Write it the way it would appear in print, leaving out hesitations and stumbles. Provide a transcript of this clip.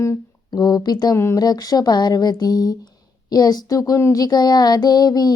गोपितं रक्ष पार्वती. यस्तु कुञ्जिकया देवी.